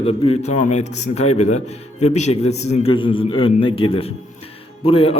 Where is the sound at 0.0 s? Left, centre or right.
Left.